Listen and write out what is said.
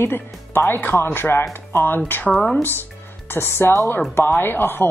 By contract on terms to sell or buy a home.